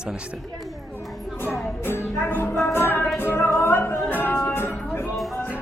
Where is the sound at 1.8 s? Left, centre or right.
Left.